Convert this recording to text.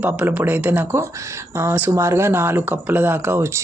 పప్పుల పొడి అయితే నాకు సుమారుగా 4 కప్పుల దాకా వచ్చింది.